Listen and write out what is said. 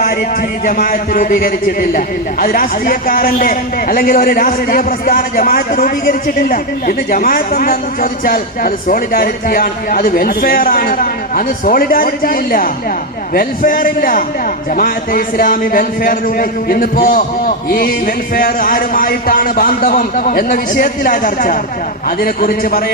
ജമാഅത്ത് രൂപീകരിച്ചിട്ടില്ല. അത് രാഷ്ട്രീയക്കാരന്റെ അല്ലെങ്കിൽ ഒരു രാഷ്ട്രീയ പ്രസ്ഥാന ജമാഅത്ത് രൂപീകരിച്ചിട്ടില്ല. ഇന്ന് ജമാഅത്ത് എന്താണെന്ന് ചോദിച്ചാൽ അത് സോളിഡാരിറ്റിയാണ്, അത് വെൽഫെയർ ആണ്. അന്ന് സോളിഡാരിറ്റി ഇല്ല, വെൽഫെയർ ഇല്ല. ജമാഅത്തെ ഇസ്ലാമി വെൽഫെയർ ഇന്നിപ്പോ ഈ വെൽഫെയർ ആരുമായിട്ടാണ് ബാന്ധവം എന്ന വിഷയത്തിലാ ചർച്ച. അതിനെക്കുറിച്ച്.